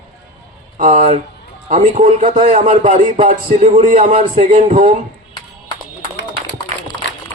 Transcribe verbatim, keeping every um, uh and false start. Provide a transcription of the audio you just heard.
আর আমি কলকাতায় আমার বাড়ি, বাট শিলিগুড়ি আমার সেকেন্ড হোম।